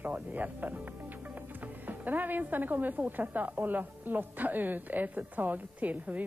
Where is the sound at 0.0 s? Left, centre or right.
Right.